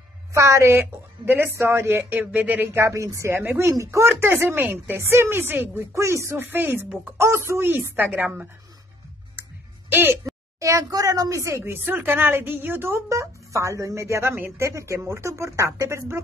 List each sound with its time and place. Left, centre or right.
0.3 s a woman's voice: right
2.9 s a woman's voice: right
5.9 s a woman's voice: right
9.8 s music: right
10.6 s a woman's voice: right